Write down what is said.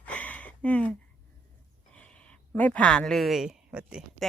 ไม่ผ่านเลยว่าติแต่